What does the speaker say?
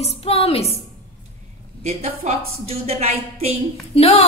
His promise. Did the fox do the right thing? No.